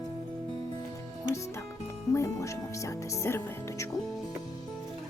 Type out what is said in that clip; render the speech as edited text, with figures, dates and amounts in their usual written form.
Ось так. Ми можемо взяти серветочку.